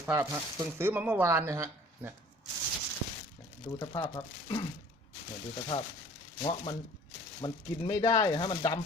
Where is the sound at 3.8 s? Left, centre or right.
Centre.